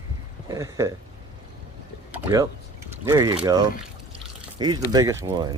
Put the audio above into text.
Yep, there you go. He's the biggest one.